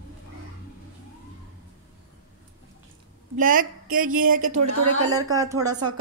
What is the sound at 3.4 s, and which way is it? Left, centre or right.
A woman's voice, right.